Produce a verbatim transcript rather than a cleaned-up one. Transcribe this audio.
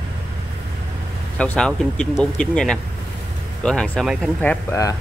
sáu sáu chín chín bốn chín nha anh em. Cửa hàng xe máy Khánh Phát. À,